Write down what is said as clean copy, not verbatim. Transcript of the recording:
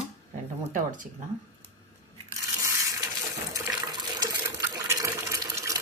2 முட்டை உடச்சிக்கலாம்.